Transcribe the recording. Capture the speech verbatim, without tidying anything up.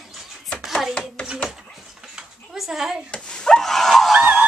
It's a party in here. What was that?